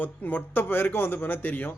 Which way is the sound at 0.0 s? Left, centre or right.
Left.